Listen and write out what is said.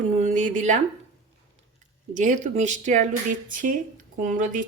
নুন দিয়ে দিলাম। যেহেতু মিষ্টি আলু দিচ্ছি, কুমড়ো দিচ্ছি।